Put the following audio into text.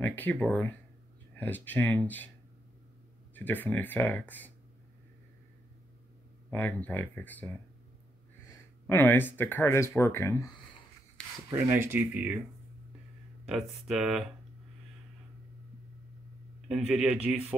My keyboard has changed to different effects. I can probably fix that. Anyways, the card is working. It's a pretty nice GPU. That's the NVIDIA